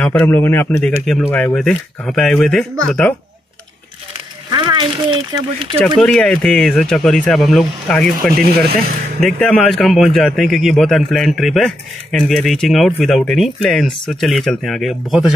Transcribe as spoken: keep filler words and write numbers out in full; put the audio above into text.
यहाँ पर हम लोगों ने, आपने देखा कि हम लोग आए हुए थे, कहाँ पे आए हुए थे बताओ? हम आए थे, क्या बोलते, चकोरी आए थे। तो चकोरी से अब हम लोग आगे कंटिन्यू करते हैं, देखते हैं हम आज कहाँ पहुँच जाते हैं, क्योंकि ये बहुत अनप्लान्ड ट्रिप है and we are reaching out without any plans. तो चलिए चलते हैं आगे। बहुत अच्छा।